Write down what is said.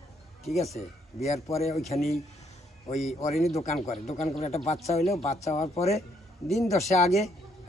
ঠিক আছে। বিয়ার পরে ওইখানেই ওই অরিনি দোকান করে, দোকান করে একটা বাচ্চা হইলো। বাচ্চা হওয়ার পরে দিন দশে আগে।